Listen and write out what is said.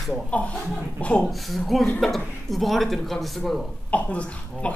あ、すごい、なんか奪われてる感じすごいわ。あ、本当ですか。まあ。